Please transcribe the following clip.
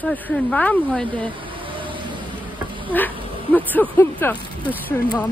Voll schön warm heute. Mütze runter. Das ist schön warm.